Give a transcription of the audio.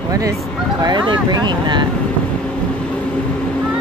Why are they bringing that?